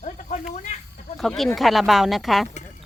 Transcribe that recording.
เขากินคาราบาวนะคะ